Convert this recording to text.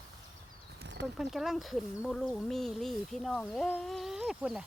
เพิ่นกำลังขึ้นมูลูมีลี่พี่น้องเอ้ยพุ่นน่ะ